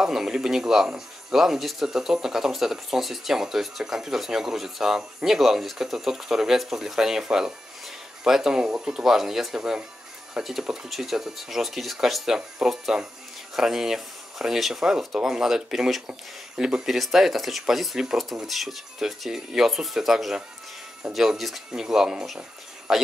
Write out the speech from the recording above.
Главным либо не главным. Главный диск — это тот, на котором стоит операционная система, то есть компьютер с нее грузится, а не главный диск — это тот, который является просто для хранения файлов. Поэтому вот тут важно, если вы хотите подключить этот жесткий диск в качестве просто хранилища файлов, то вам надо эту перемычку либо переставить на следующую позицию, либо просто вытащить. То есть ее отсутствие также делает диск не главным уже. А